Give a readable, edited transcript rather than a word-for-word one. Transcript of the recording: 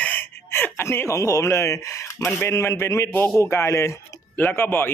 อันนี้ของผมเลย มันเป็นมีดโป๊คู่กายเลย แล้วก็บอก